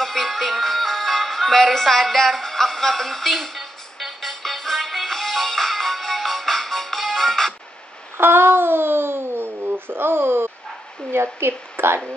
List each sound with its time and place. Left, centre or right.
0.0 s music: centre
8.2 s babbling: right
11.3 s a woman's voice: right